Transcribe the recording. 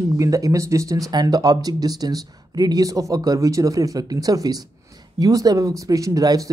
Between the image distance and the object distance radius of a curvature of reflecting surface. Use the above expression derives the